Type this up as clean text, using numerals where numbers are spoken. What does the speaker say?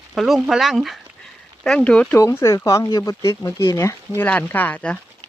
พะลุงพลัง เรื่องถูถุงซื้อของอยู่บุติกเมื่อกี้เนี่ยอยู่ร้านค้าจ้ะ